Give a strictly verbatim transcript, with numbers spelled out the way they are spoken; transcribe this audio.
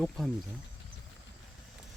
쪽파입니다.